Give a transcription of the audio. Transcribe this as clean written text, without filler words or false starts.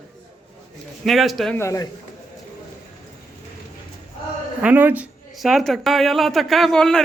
निघाच time झालाय. अनुज, सार्थक, याला आता काय बोलणार?